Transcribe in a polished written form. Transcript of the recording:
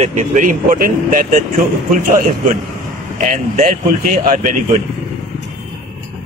It's very important that the kulcha is good, and their kulche are very good.